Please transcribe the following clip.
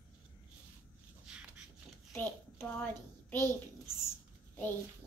Body, babies, baby.